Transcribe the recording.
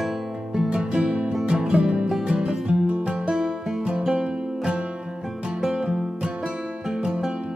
(no speech)